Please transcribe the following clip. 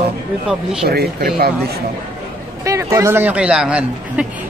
Republish To everything. Republish, no? Pero, Kung ano lang yung kailangan.